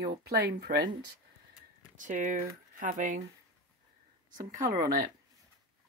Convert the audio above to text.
Your plain print to having some colour on it.